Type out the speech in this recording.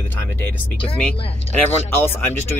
The time of day to speak with me. And everyone else, I'm just doing